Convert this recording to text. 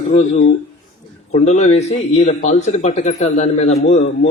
రోజు కుండలో వేసి ఈయన పల్చటి బట్ట కట్టాలి, దాని మీద.